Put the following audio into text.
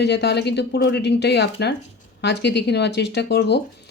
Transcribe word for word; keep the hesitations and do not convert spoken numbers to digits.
যায় তাহলে কিন্তু পুরো রিডিংটাই আপনার। আজকে দেখে নেওয়ার চেষ্টা করব।